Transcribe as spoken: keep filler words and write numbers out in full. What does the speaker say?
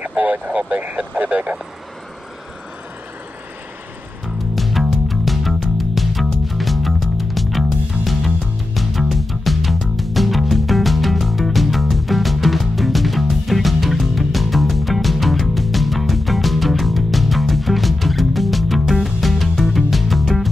For information, Quebec.